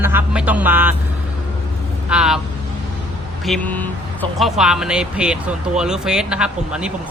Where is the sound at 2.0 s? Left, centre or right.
Centre.